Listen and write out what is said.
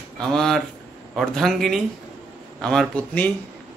আমার অর্ধাঙ্গিনী, আমার পত্নী।